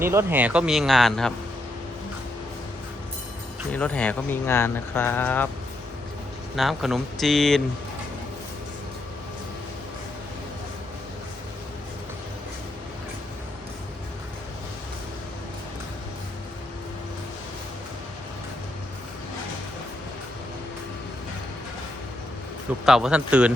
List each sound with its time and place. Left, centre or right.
0.0 s speech: centre
3.7 s speech: centre
6.6 s speech: centre
22.9 s speech: centre